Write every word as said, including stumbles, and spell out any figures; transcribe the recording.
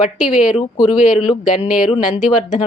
వట్టివేరు, కురువేరులు, గన్నేరు, నందివర్ధన.